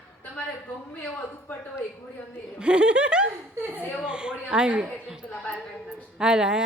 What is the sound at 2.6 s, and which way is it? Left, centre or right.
A woman's voice, centre.